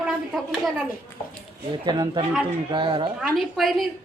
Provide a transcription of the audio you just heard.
आम्ही थकून गेलेलो. याच्यानंतर तुम्ही काय करा. आणि पहिली.